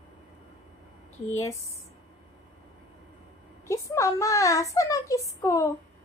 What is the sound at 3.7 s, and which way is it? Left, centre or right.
A woman's voice, centre.